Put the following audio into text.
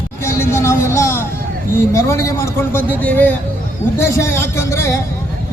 ಅಲ್ಲಿಂದ ನಾವೆಲ್ಲ ಈ ಮೆರವಣಿಗೆ ಮಾಡ್ಕೊಂಡು ಬಂದಿದ್ದೀವಿ. ಉದ್ದೇಶ ಯಾಕಂದರೆ.